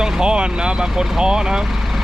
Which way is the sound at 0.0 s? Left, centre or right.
Right.